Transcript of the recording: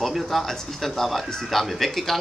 Vor mir da, als ich dann da war, ist die Dame weggegangen.